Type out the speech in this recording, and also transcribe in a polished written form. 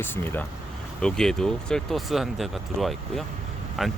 있습니다. 여기에도 셀토스 한 대가 들어와 있고요.